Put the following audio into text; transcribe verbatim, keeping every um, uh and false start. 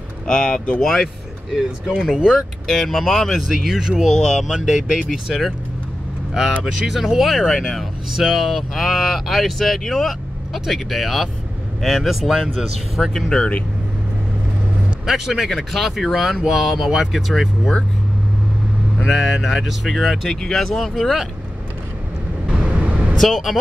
Uh, the wife is going to work, and my mom is the usual uh, Monday babysitter. Uh, but she's in Hawaii right now. So uh, I said, you know what? I'll take a day off. And this lens is freaking dirty. I'm actually making a coffee run while my wife gets ready for work. And then I just figure I'd take you guys along for the ride. So I'm